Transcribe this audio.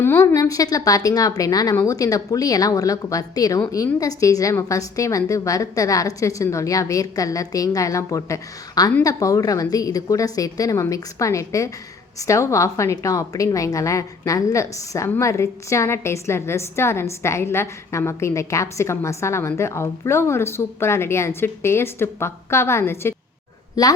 3 நிமிஷத்தில் பார்த்தீங்க அப்படின்னா நம்ம ஊற்றி இந்த புளியெல்லாம் ஓரளவுக்கு வத்திரும். இந்த ஸ்டேஜில் நம்ம ஃபஸ்ட்டே வந்து வறுத்ததை அரைச்சி வச்சுருந்தோம் இல்லையா, வேர்க்கடலை தேங்காயெல்லாம் போட்டு அந்த பவுடரை வந்து இது கூட சேர்த்து நம்ம மிக்ஸ் பண்ணிவிட்டு ஸ்டவ் ஆஃப் பண்ணிட்டோம் அப்படின்னு வைங்களேன், நல்ல செம்ம ரிச்சான டேஸ்ட்டில் ரெஸ்டாரண்ட் ஸ்டைலில் நமக்கு இந்த கேப்சிகம் மசாலா வந்து அவ்வளோ ஒரு சூப்பராக ரெடியாக இருந்துச்சு. டேஸ்ட்டு பக்காவாக இருந்துச்சு.